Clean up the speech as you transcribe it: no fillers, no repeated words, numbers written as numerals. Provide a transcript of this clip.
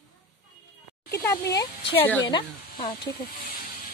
कितना आदमी है? 6 आदमी है ना? हाँ, ठीक है।